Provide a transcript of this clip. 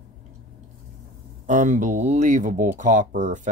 Unbelievable copper.